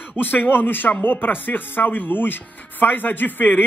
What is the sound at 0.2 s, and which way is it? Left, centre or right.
Speech, left.